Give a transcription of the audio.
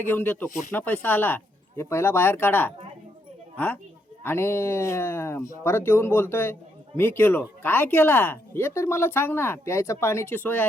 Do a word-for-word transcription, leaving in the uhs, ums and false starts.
घेऊन देतो. कुठनं पैसा आला हे पहिला बाहेर काढा. हा, आणि परत येऊन बोलतोय मी केलो. काय केला हे तरी मला सांग ना. प्यायचं पाण्याची सोय आहे.